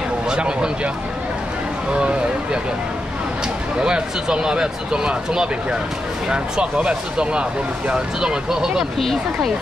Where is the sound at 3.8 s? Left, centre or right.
Right.